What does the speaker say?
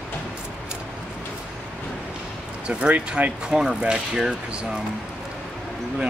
It's a very tight corner back here because we really